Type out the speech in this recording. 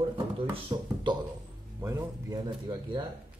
Autorizo todo. Bueno, Diana Tibaquirá.